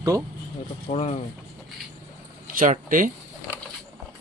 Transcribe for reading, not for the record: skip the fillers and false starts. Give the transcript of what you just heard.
দুটো, চারটে।